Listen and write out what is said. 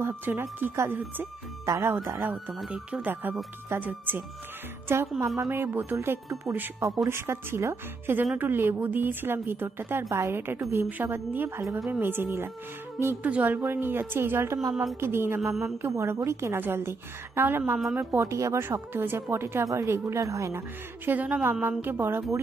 ভাবছো না কি কাজ হচ্ছে? দাঁড়াও দাঁড়াও, তোমাদেরকেও দেখাবো কি কাজ হচ্ছে। যাই হোক, মাম্মামের এই বোতলটা একটু অপরিষ্কার ছিল, সেজন্য একটু লেবু দিয়েছিলাম ভিতরটাতে, আর বাইরেটা একটু ভীম সাবান দিয়ে ভালোভাবে মেজে নিলাম। নিয়ে একটু জল ভরে নিয়ে যাচ্ছি। এই জলটা মাম্মামকে দিই না, মাম্মামকে বরাবরই কেনা জল দিই, নাহলে মাম্মামের পটি আবার শক্ত হয়ে যায়, পটিটা আবার রেগুলার হয় না, সেজন্য মাম্মামকে বরাবরই।